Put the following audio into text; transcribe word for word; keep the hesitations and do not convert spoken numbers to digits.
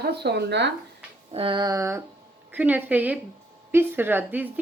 Daha sonra e, künefeyi bir sıra dizdik.